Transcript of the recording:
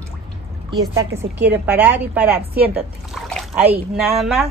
Y está que se quiere parar y parar. Siéntate. Ahí, nada más.